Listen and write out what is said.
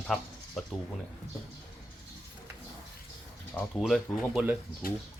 พับประตูพวกเนี้ย เอาถูเลยถูข้างบนเลยถู